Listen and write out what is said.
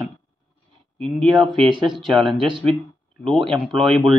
India faces challenges with low employability.